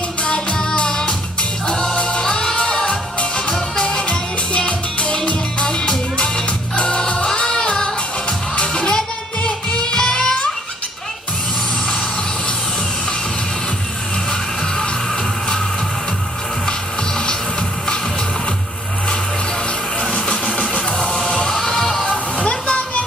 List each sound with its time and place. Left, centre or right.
0.2 s music: left
20.0 s music: left
21.5 s music: centre
22.4 s a sound: left